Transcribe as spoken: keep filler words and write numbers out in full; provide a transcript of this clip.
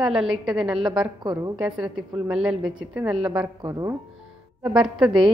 ಅಲ್ಲೆಲ್ಲ ಇಟ್ಟದೆ ನಲ್ಲ ಬರ್ಕೋರು. ಗ್ಯಾಸ್ ರತಿ ಫುಲ್ ಮಲ್ಲೆಲ್ಲ ಬೆಚ್ಚಿತ್ತು ನಲ್ಲ ಬರ್ಕೋರು ಬರ್ತದೆ.